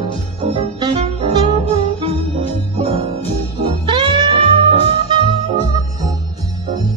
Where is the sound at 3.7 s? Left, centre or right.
Centre.